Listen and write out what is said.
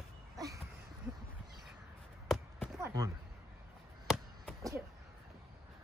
One. One. Two.